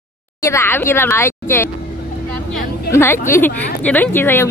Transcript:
Chị làm lại chị. Nãy chị đứng chị xem.